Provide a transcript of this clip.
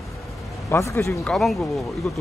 마스크 지금 까만 거 이것도.